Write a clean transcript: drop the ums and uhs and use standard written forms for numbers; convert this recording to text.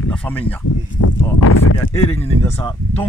Nafa bɛ ɲa. Ɔ, an bɛ fɛ ka e yɛrɛ ɲininka sa tɔn.